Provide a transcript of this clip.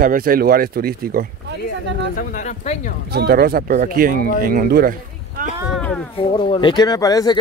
A ver si hay lugares turísticos. Santa Rosa, pero aquí en Honduras. Es que me parece que